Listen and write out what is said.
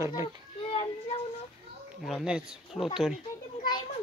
Berbec, janeți, fluturi.